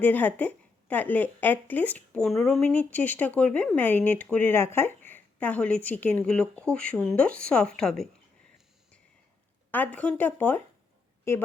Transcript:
হাতে, তাহলে at least 15 minute চেষ্টা করবে ম্যারিনেট করে রাখার, তাহলে চিকেনগুলো খুব সুন্দর সফট হবে। আধ ঘন্টা পর এবার।